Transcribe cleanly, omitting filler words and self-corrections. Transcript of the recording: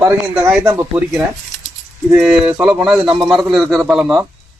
பாருங்க, இந்த காய் தான் இப்போ பொரிக்கிறேன். இது சொல்ல போனால் இது நம்ம மரத்தில் இருக்கிற பழம் தான்.